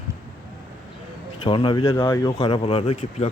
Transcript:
Tornavida daha yok arabalarda ki plak.